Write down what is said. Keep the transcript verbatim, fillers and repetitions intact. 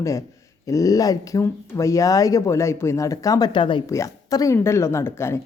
എല്ലാവർക്കും വയ്യായിക പോലെ ആയിപ്പോയി, നടക്കാൻ പറ്റാതായിപ്പോയി. അത്രയുണ്ടല്ലോ നടക്കാൻ.